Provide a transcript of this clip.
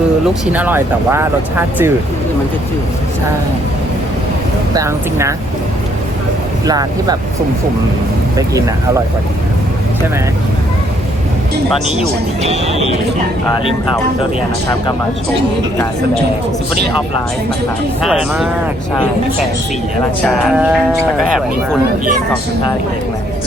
คือลูกชิ้นอร่อยแต่ว่ารสชาติจืด มันจะจืด ใช่ แต่เอาจริงนะ ร้านที่แบบสุ่มๆไปกินอ่ะ อร่อยกว่านี้นะใช่ไหม ตอนนี้อยู่ที่ริมอ่าววิกตอเรียนะครับกำลังชมการแสดง Symphony of Life นะครับ สวยมาก ใช่แสงสีอลังการ แล้วก็แอบมีฝุ่น PM 2.5 เล็กๆนะ